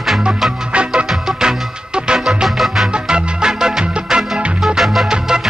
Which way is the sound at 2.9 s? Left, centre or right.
Centre.